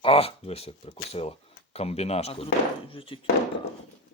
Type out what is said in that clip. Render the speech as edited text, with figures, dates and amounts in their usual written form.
А, дивись, як прикусила. Комбінашку. А другий вже тільки руками.